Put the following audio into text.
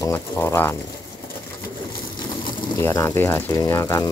Pengecoran biar nanti hasilnya kan